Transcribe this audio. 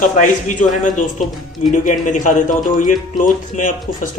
का प्राइस भी जो है मैं दोस्तों वीडियो के एंड में दिखा देता हूँ। तो ये क्लोथ मैं आपको फर्स्ट